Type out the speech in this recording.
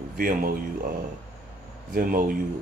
Venmo you.